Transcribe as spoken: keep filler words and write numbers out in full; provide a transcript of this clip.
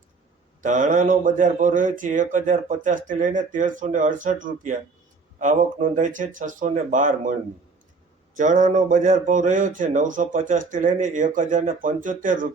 ધાણાનો બજાર ભાવ રહ્યો છે એક હજાર પચાસથી લઈને તેરસો ને અડસઠ રૂપિયા. આવક નોંધાઈ છે છસો ને બાર મણની. ચણાનો બજાર ભાવ રહ્યો છે નવસો પચાસથી લઈને એક હજાર ને પંચોતેર રૂપિયા.